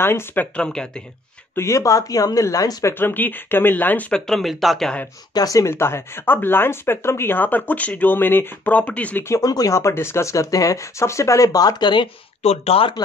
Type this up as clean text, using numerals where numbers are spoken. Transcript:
Line spectrum कहते हैं। तो ये बात की हमने लाइन स्पेक्ट्रम की कि हमें लाइन स्पेक्ट्रम मिलता क्या है, कैसे मिलता है। अब लाइन स्पेक्ट्रम की यहां पर कुछ जो मैंने प्रॉपर्टीज लिखी हैं उनको यहां पर डिस्कस करते हैं। सबसे पहले बात करें तो डार्क।